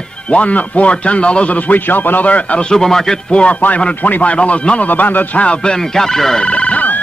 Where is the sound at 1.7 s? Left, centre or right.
Left.